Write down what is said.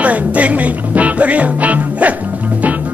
Thing, dig me, look here.